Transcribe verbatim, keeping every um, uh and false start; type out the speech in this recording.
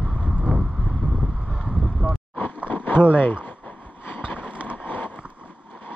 Play.